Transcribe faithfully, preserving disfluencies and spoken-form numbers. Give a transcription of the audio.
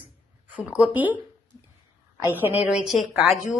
ফুলকপি, আর এখানে রয়েছে কাজু।